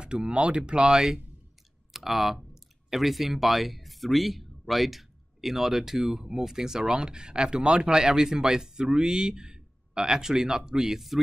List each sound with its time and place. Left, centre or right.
0.0 s speech: centre